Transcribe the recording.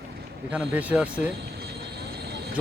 এখানে ভেসে আসছে।